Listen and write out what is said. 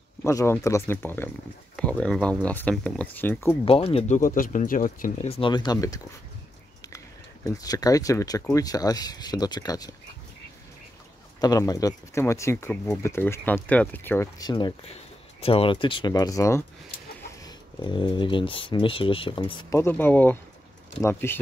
Może wam teraz nie powiem. Powiem wam w następnym odcinku, bo niedługo też będzie odcinek z nowych nabytków. Więc czekajcie, wyczekujcie, aż się doczekacie. Dobra, moi drodzy, w tym odcinku byłoby to już na tyle, taki odcinek teoretyczny bardzo. Więc myślę, że się wam spodobało. Napiszcie,